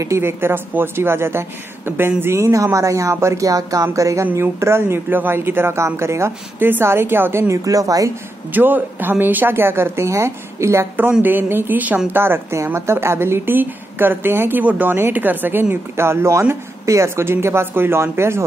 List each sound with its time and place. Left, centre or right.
0.0 s a woman's voice: right
8.5 s speech: right
11.0 s a woman's voice: right